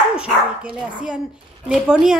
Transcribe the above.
tuyo vi que le hacían, le ponían.